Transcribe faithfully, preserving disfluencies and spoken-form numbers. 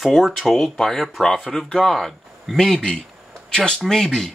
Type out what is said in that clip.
Foretold by a prophet of God. Maybe, just maybe,